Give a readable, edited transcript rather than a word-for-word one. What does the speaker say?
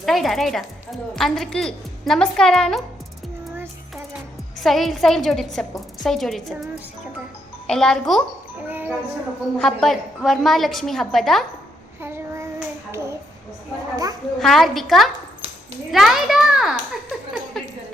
Ride ride అందరికి ನಮಸ್ಕಾರ ಅನು. ನಮಸ್ಕಾರ. ಸೈ ಸೈ ಜೋಡಿತ್ ಸಪ್ಪು, ಸೈ ಜೋಡಿತ್ ಸಪ್ಪು. ನಮಸ್ಕಾರ. ಎಲ್ಲರಿಗೂ ಹಬ್ಬ, ವರಮಹಾಲಕ್ಷ್ಮಿ ಹಬ್ಬದ ಹಾರ್ದಿಕ ರಾಯ್ಡ.